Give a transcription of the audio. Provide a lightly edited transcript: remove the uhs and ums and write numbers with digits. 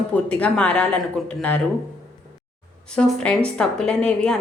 పూర్తిగా మారాలనుకుంటున్నారు. So friends, తప్పులనేవి.